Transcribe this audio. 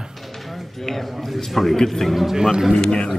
Oh dear. It's probably a good thing. We might be moving out of the